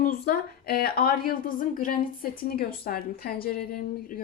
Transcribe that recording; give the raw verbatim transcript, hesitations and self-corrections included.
E, Ağır Yıldız'ın granit setini gösterdim. Tencerelerimi.